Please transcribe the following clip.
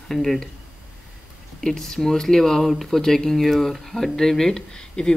100. It's mostly about for checking your hard drive rate. If you